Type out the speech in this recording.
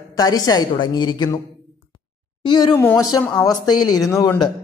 തരിശായി തുടങ്ങിയിരിക്കുന്നു. ഈ ഒരു മോശം അവസ്ഥയിൽ ഇരുന്നു കൊണ്ട്